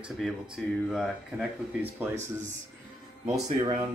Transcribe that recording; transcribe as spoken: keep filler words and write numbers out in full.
To be able to uh, connect with these places, mostly around.